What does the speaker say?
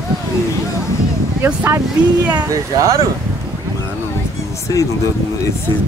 Eu sabia! Beijaram? Mano, não sei, não deu. Esse,